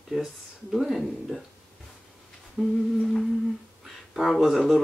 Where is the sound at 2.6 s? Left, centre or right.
Centre.